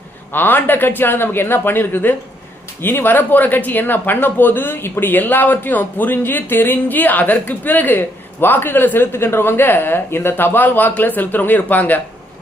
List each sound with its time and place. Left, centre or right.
0.3 s speech: left